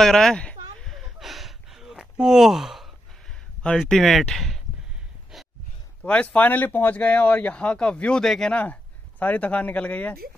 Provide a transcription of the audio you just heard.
लग रहा है वो अल्टीमेट। तो गाइस फाइनली पहुंच गए हैं और यहाँ का व्यू देखे ना, सारी थकान निकल गई है।